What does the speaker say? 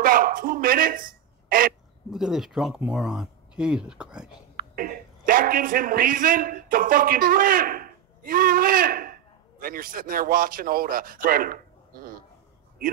About 2 minutes, and Look at this drunk moron. Jesus Christ. That gives him reason to fucking win. You win. Then you're sitting there watching Oda. Freddie. You